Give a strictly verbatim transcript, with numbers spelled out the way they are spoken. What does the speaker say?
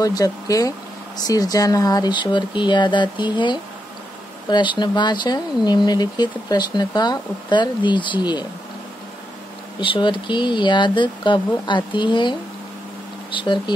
जग के सिरजनहार ईश्वर की याद आती है। प्रश्न पाँच, निम्नलिखित प्रश्न का उत्तर दीजिए। ईश्वर की याद कब आती है? ईश्वर की।